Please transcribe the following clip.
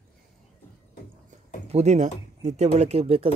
ಪುದೀನ ನಿತ್ಯ ಬಳಕೆಗೆ ಬೇಕಾದ.